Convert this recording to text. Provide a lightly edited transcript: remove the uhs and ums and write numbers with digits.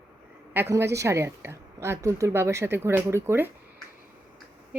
এখন বাজে 8:30। আর তুলতুল বাবার সাথে ঘোরাঘুরি করে।